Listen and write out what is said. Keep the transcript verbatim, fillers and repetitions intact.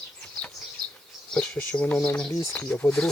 Перше, що вона на англійській, а по-друге,